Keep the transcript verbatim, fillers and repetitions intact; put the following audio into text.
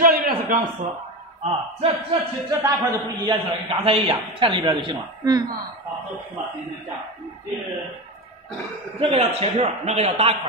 这里边是钢丝啊，这这这这大块就不一颜色，跟刚才一样，填里边就行了。嗯。好，走，吧，进行下，这个这个要切条，那个要打块。